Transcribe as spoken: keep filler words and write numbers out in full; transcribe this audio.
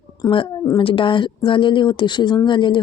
म म्हणजे डाळ झालेली होती, शिजून झालेली.